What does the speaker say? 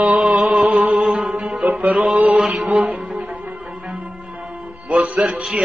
بە پەرۆش بوو بۆ سەر.